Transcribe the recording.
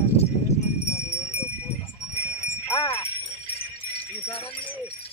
ఈసారి.